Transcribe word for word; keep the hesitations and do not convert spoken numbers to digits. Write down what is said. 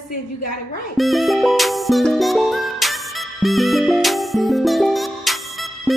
See if you got it right.